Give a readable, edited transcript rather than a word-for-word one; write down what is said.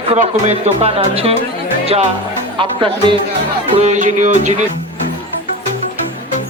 রকমের দোকান আছে যা আপনাদের প্রয়োজনীয় জিনিস।